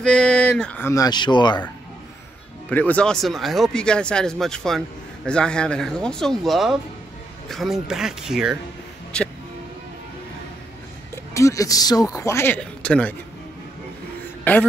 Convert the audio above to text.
I'm not sure. But it was awesome. I hope you guys had as much fun as I have. And I also love coming back here. Dude, it's so quiet tonight.